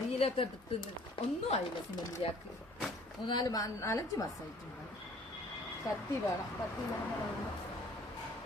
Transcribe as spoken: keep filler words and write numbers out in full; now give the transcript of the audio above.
കരിയിലൊക്കെ എടുത്ത് ഒന്നും ആയില്ല സിമന്റ് ചാക്ക്. മൂന്നാല് മാ- നാലഞ്ച് മാസമായിട്ടുണ്ടാവും. കത്തി വേണം, കത്തി വേണം.